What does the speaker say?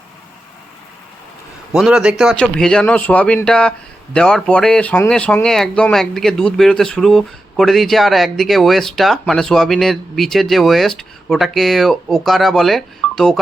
বন্ধুরা দেখতে পাচ্ছ ভেজানো সোয়াবিনটা দেওয়ার পরে সঙ্গে সঙ্গে একদম একদিকে দুধ বেরোতে শুরু করে দিয়েছে, আর একদিকে ওয়েস্টটা মানে সোয়াবিনের বীজের যে ওয়েস্ট, ওটাকে ওকারা বলে, তো।